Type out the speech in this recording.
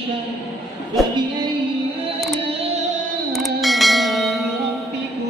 فبأي آلاء ربكما.